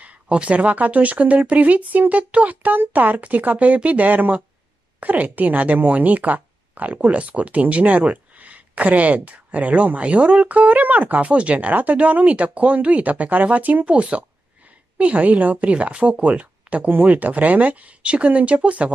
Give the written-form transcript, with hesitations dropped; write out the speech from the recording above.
Observa că atunci când îl priviți, simte toată Antarctica pe epidermă. Cretina de Monica, calculă scurt inginerul. Cred, reluă maiorul, că remarca a fost generată de o anumită conduită pe care v-ați impus-o. Mihăilă privea focul. Tăcu multă vreme și când începu să